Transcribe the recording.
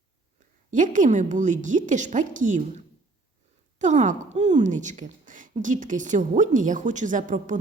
Якими були діти шпаків? Так, умнички. Дітки, сьогодні я хочу запропонувати.